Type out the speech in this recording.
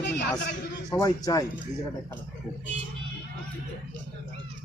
আসবে, সবাই চায় এই জায়গাটা খেলা হোক।